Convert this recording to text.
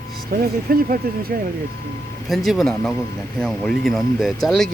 저녁에 편집할 때 좀 시간이 걸리겠지. 편집은 안 하고 그냥 올리긴 하는데 자르기.